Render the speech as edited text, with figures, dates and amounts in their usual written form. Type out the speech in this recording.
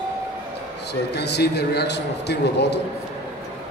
So you can see the reaction of Team Roboto.